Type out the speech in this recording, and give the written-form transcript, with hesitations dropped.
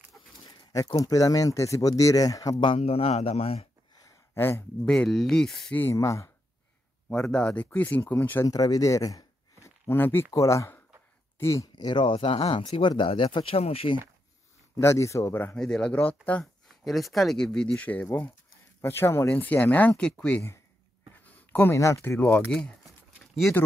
È completamente, si può dire, abbandonata, ma è bellissima. Guardate, qui si incomincia a intravedere una piccola T e rosa. Anzi, guardate, affacciamoci da di sopra. Vedete la grotta e le scale che vi dicevo, facciamole insieme. Anche qui, come in altri luoghi, gli